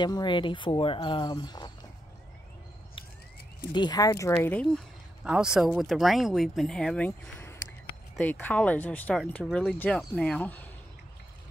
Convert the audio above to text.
Them ready for dehydrating. Also, with the rain we've been having, the collards are starting to really jump now.